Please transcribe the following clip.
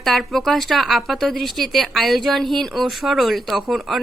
তার প্রকাশটা আপাত দৃষ্টিতে আয়োজনহীন ও সরল, তখন।